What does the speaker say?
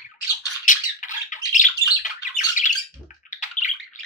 (no speech)